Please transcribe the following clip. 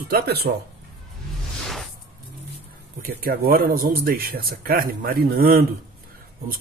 Tá, pessoal? Porque aqui agora nós vamos deixar essa carne marinando. Vamos